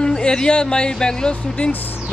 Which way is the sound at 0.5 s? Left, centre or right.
Left.